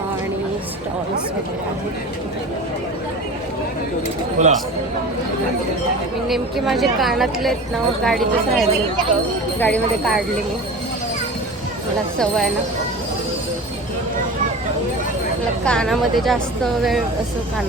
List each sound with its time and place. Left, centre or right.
4.4 s speech: right
6.2 s speech: centre
15.6 s speech: centre